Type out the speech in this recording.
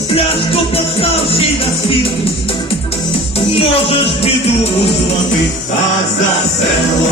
Пляшку постав ще й на стіл, можеш біду узвати, а за село.